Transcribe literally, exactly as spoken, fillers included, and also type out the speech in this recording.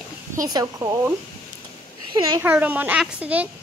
He's so cold. And I hurt him on accident.